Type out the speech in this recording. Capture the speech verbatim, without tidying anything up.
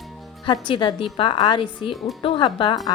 ಹಚ್ಚಿದ ದೀಪ ಆರಿಸಿ ಹುಟ್ಟುಹಬ್ಬ.